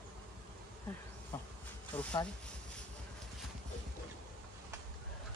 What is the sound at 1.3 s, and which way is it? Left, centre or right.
Bee, centre.